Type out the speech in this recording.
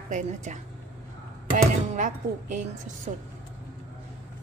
เลยนะจ๊ะ ใบแมงลักปลูกเองสดๆ